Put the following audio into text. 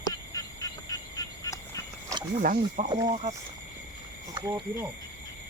โอ้ หลังนี่ปลาค่อครับ ปลาค่อพี่น้อง